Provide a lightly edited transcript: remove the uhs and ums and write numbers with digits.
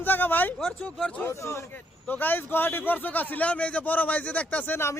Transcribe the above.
জায়গা ভাই? তো গাইস গুয়াহাটি গড়চুক আছিলাম। এই যে বড় ভাই যে দেখতাছেন, আমি।